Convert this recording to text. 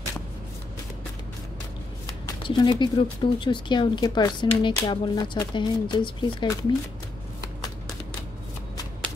जिन्होंने भी group 2 choose किया उनके पर्सन उन्हें क्या बोलना चाहते हैं? Angels please guide me.